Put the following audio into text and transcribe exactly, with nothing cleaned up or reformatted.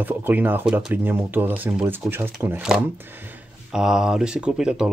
V okolí Náchoda, klidně mu to za symbolickou částku nechám. A když si koupíte tohle,